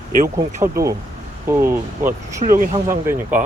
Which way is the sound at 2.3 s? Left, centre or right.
Right.